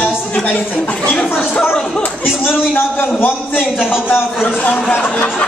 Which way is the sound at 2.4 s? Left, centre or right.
Left.